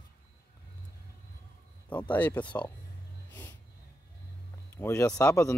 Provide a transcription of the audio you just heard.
Então tá aí, pessoal. Hoje é sábado,